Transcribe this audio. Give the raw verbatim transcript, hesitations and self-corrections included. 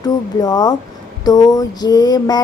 To blog. तो ये मैं।